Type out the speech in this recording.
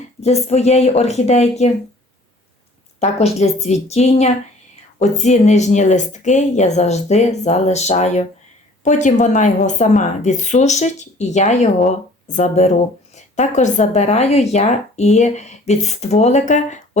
Для своєї орхідейки, також для цвітіння. Оці нижні листки я завжди залишаю. Потім вона його сама відсушить і я його заберу. Також забираю я і від стволика.